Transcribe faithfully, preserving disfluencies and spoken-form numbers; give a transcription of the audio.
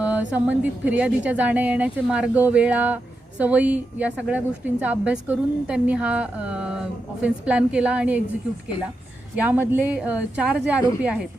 संबंधित फिर्यादीच्या जाण्या येण्याचे मार्ग, वेळा, सवयी या सगळ्या गोष्टींचा अभ्यास करून त्यांनी हा ऑफेन्स प्लॅन केला आणि एक्झिक्यूट केला. यामधले अ, चार जे आरोपी आहेत.